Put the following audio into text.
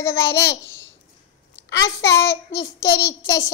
വരെ. അസർ നിസ്കരിച്ച.